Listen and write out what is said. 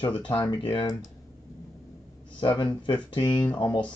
Show the time again. 7:15, almost